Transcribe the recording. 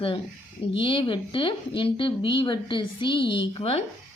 ஏ வெட்டு into B வெட்டு C equal.